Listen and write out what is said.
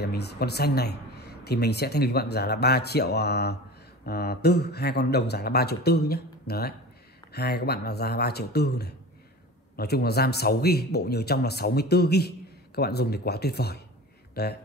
Mình con xanh này thì mình sẽ thanh lý bạn giá là 3 triệu tư, hai con đồng giá là 3 triệu tư nhé. Đấy, hai các bạn là ra 3 triệu tư này. Nói chung là RAM 6 GB, bộ nhớ trong là 64 GB, các bạn dùng thì quá tuyệt vời. Đấy.